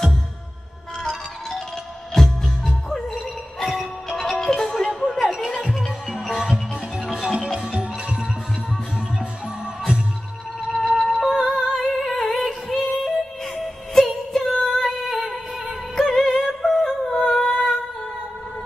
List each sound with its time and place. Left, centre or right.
1.0 s music: centre
5.2 s music: centre
5.6 s music: centre
10.8 s music: centre
11.6 s music: centre